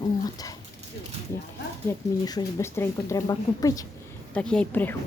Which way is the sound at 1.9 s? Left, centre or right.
Centre.